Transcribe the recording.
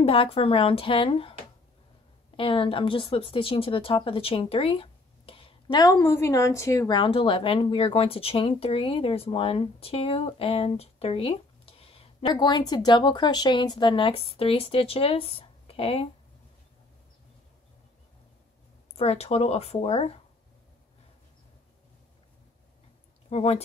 Back from round 10, and I'm just slip stitching to the top of the chain 3. Now moving on to round 11, we are going to chain 3. There's 1, 2, and 3. Now we're going to double crochet into the next 3 stitches, okay, for a total of 4. We're going to